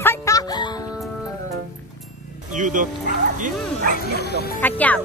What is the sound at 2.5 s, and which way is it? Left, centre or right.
Bow-wow, right.